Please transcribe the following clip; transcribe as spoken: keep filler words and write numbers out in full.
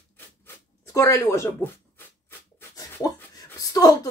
Скоро лежа будет. О, стол тут.